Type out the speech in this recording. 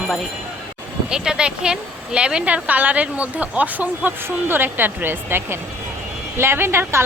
এটা দেখেন, ল্যাভেন্ডার কালারের মধ্যে অসম্ভব সুন্দর একটা ড্রেস। দেখেন ল্যাভেন্ডার।